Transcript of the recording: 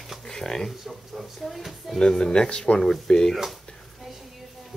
Okay. And then the next one would be.